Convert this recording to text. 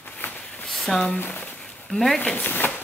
Some American snacks.